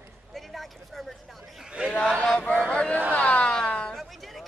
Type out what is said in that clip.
They did not confirm or deny. They did not confirm or deny. But we did.